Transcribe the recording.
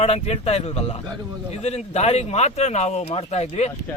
ಅಂತ ಹೇಳ್ತಾ ಇರ್ಲಿಲ್ವಲ್ಲ, ಇದರಿಂದ ದಾರಿಗೆ ಮಾತ್ರ ನಾವು ಮಾಡ್ತಾ ಇದ್ವಿ.